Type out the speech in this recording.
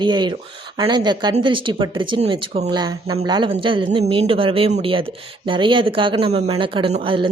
சரியாயிடும். ஆனால் இந்த கண் திருஷ்டி பட்டுருச்சுன்னு வச்சுக்கோங்களேன், நம்மளால் வந்துட்டு அதுலேருந்து மீண்டு வரவே முடியாது. நிறைய அதுக்காக நம்ம மெனக்கடணும். அதுலேருந்து.